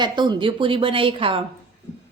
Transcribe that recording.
તો ઊંધિયું પૂરી બનાવી ખાવા.